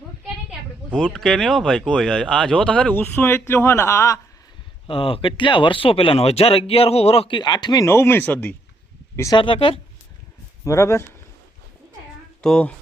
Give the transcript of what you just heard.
ભૂટકે નહીં હો ભાઈ કોઈ. આ જો તો ખરી, ઊંચું એટલું હોય ને આ કેટલા વર્ષો પહેલાનો, 1000 1100 વર્ષ કે 8મી 9મી સદી, વિચાર તો કર, બરાબર? તો.